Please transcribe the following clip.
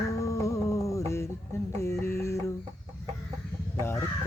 രരിത്തൻ.